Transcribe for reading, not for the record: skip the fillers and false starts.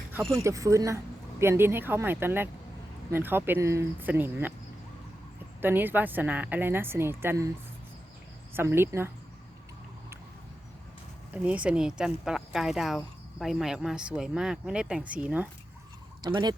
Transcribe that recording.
เขาเพิ่งจะฟื้นนะ เปลี่ยนดินให้เขาใหม่ตอนแรก เหมือนเขาเป็นสนิมนะ ตัวนี้วาสนาอะไรนะเสน่ห์จันทร์ สำลิดเนาะ อันนี้เสน่ห์จันทร์ประกายดาวใบใหม่ออกมาสวยมาก ไม่ได้แต่งสีเนาะ เราไม่ได้